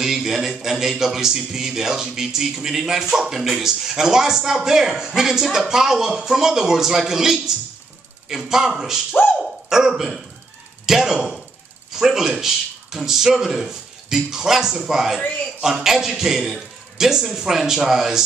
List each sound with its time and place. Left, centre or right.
0.0 s a man's voice: centre
15.1 s a man's voice: left
15.6 s a man's voice: centre